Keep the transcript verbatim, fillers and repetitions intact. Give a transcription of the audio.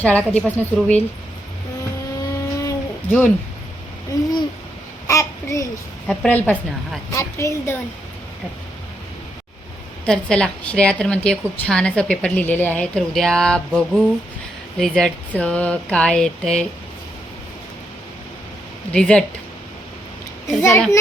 शाळा कधीपासून सुरू होईल? जून? एप्रिल. एप्रिलपासून, अच्छा. एप्रिल दोन. तर चला, श्रेया तर म्हणते खूप छान असं पेपर लिहिलेले आहे. तर उद्या बघू रिझल्टचं काय येतं आहे रिझल्ट. तर चला. रिझल्ट.